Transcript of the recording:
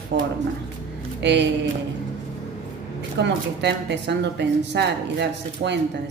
Forma. Es como que está empezando a pensar y darse cuenta de